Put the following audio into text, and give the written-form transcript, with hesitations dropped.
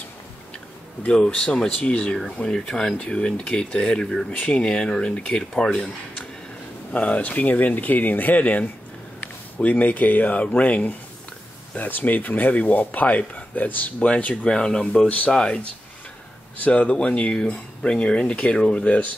Go so much easier when you're trying to indicate the head of your machine in or indicate a part in. Speaking of indicating the head in, we make a ring that's made from heavy wall pipe that's Blanchard ground on both sides, so that when you bring your indicator over this,